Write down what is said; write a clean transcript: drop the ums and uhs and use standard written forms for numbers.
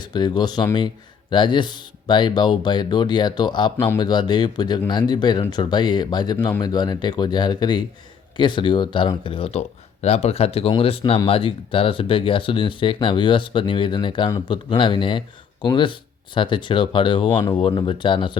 ગોસ્વામી, રાજેશભાઈ બાબુભાઈ ડોડિયા તો આપના ઉમેદવાર દેવી પૂજક નાનજીભાઈ રણછોડભાઈએ ભાજપના ઉમેદવારને ટેકો જાહેર કરી કેસરીઓ ધારણ કર્યો હતો. રાપર ખાતે કોંગ્રેસના માજી ધારાસભ્ય ગ્યાસુદ્દીન શેખના વિવાદાસ્પદ નિવેદનને કારણભૂત ગણાવીને કોંગ્રેસ સાથે છેડો ફાડ્યો હોવાનું વોર્ડ નંબર 4ના.